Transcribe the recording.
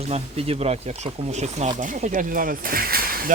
Можна підібрати, якщо комусь щось треба. Ну, хоча ж зараз.